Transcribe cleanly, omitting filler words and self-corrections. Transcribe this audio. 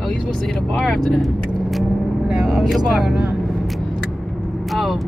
Oh, you supposed to hit a bar after that. No, I was just throwing up. Oh.